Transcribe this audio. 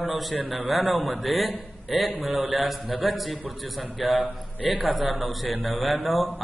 999 मध्ये 1 मिळवल्यास लगतची पुढची संख्या 1999.